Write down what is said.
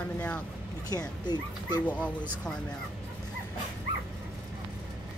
Climbing out, you can't. They will always climb out.